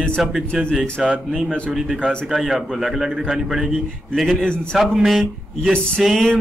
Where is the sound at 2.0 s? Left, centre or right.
Centre.